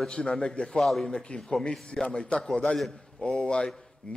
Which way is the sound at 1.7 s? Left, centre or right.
Centre.